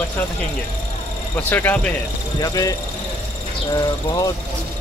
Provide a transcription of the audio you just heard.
बछड़ा देखेंगे। बछड़ा कहाँ पे है? यहाँ पे बहुत।